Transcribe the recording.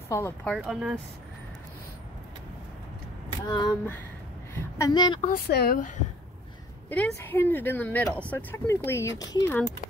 fall apart on us. And then also, it is hinged in the middle, so technically you can